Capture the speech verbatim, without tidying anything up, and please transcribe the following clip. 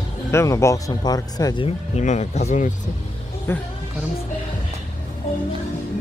Иә, мына Балықшының паркісі әдемі. Именно газон өтсе. Қарамыз.